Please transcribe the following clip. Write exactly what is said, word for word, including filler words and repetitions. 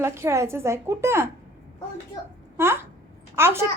मला खेळायचंच आहे. कुठं? हा, औषध.